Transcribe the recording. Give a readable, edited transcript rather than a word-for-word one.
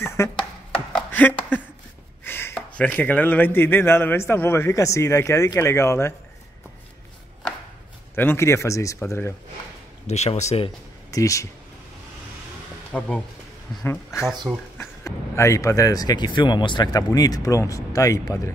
Espero que a galera não vai entender nada, mas tá bom, mas fica assim, né? Que aí que é legal, né? Eu não queria fazer isso, Padre Leo. Deixar você triste. Tá bom. Passou. Aí, Padre, você quer que filma, mostrar que tá bonito? Pronto, tá aí, Padre.